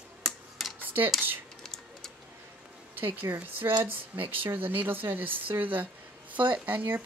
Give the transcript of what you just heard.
Stitch. Take your threads, make sure the needle thread is through the foot and your